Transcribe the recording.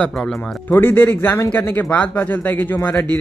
Problem आ रहा है। थोड़ी देर एग्जामिन करने के बाद पता चलता है कि जो हमारा